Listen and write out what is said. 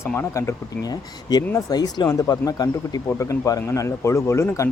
கன்றுக்குட்டிங்க. என்ன சைஸில் வந்து பார்த்தோம்னா கன்றுக்குட்டி போட்டிருக்குன்னு பாருங்கள். நல்ல கொழு கொழுன்னு.